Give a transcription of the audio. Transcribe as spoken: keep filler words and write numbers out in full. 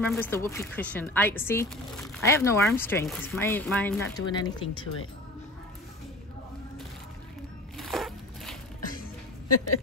Remembers the whoopee cushion. I see, I have no arm strength. My, my, I'm not doing anything to it.